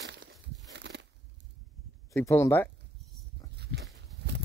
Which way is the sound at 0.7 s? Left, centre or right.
Right.